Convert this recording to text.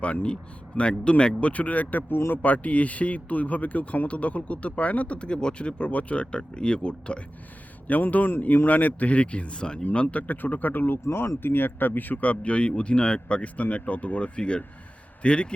পাননি। না, একদম এক বছরের একটা পুরনো পার্টি এসেই তো ওইভাবে কেউ ক্ষমতা দখল করতে পারে না, তা থেকে বছরের পর বছর একটা ইয়ে করতে হয়। যেমন ধরুন ইমরানের তেহরিক ইনসান, ইমরান তো একটা ছোটোখাটো লোক নন, তিনি একটা বিশ্বকাপ জয়ী অধিনায়ক, পাকিস্তানের একটা অত বড় ফিগার। তেহরিক।